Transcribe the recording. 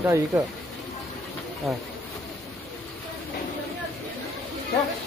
要一个，嗯。走。